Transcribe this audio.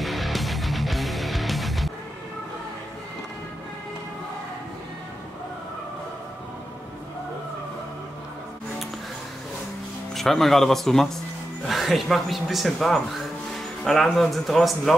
Beschreib mal gerade, was du machst. Ich mach mich ein bisschen warm. Alle anderen sind draußen laufen.